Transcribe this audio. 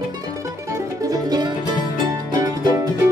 (no speech)